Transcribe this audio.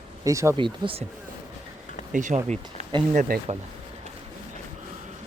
এই সব ইট, বুঝছেন? এই সব ইট এখান দেয় কলা।